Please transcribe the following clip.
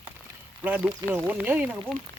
ปลาดุกเนื้อวนเยอะนะครับผม